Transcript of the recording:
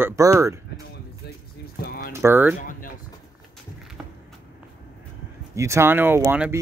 Bird. I know him. His name's Don. Bird. Don Nelson. Utano wannabe.